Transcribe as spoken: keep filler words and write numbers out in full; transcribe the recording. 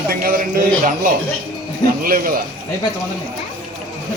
కదా రెండు దండలు దండలు లేవు కదా. అయిపోయి.